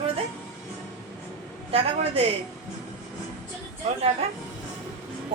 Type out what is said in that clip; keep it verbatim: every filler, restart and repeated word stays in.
করে দে, টাটা করে দে, বলো টাটা।